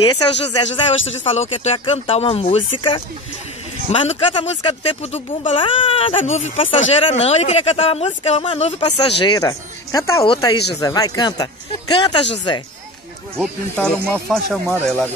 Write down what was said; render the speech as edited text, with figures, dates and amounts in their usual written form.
Esse é o José. José, hoje tu falou que tu ia cantar uma música, mas não canta a música do tempo do Bumba lá, da nuvem passageira, não. Ele queria cantar uma música, uma nuvem passageira. Canta outra aí, José. Vai, canta. Canta, José. Vou pintar uma faixa amarela.